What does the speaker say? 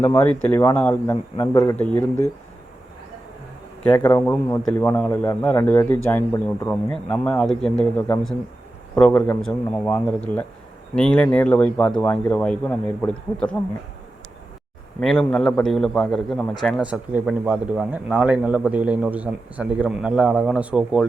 அந்த மாதிரி தெளிவான ஆள் நண்பர்கிட்ட இருந்து கேட்குறவங்களும் தெளிவான ஆளுகளாக இருந்தால் ரெண்டு பேர்த்தையும் ஜாயின் பண்ணி விட்ருவோமுங்க. நம்ம அதுக்கு எந்த வித கமிஷன், புரோக்கர் கமிஷனும் நம்ம வாங்குறதில்ல. நீங்களே நேரில் போய் பார்த்து வாங்கிக்கிற வாய்ப்பு நம்ம ஏற்படுத்தி கொடுத்துட்றோமுங்க. மேலும் நல்ல பதிவில் பார்க்குறதுக்கு நம்ம சேனலை சப்ஸ்கிரைப் பண்ணி பார்த்துட்டு வாங்க. நாளை நல்ல பதிவில் இன்னொரு சந்திக்கிறோம். நல்ல அழகான சோ.